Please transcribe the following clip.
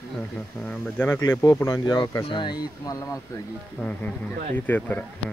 ಜನಕುಲೆ ಪೋಪುನ ಒಂಜಿ ಅವಕಾಶ. ಈತ್ ಮಲ್ಲ ಮಲ್ಪುವೆರ್. ಈತೆ ಥರ.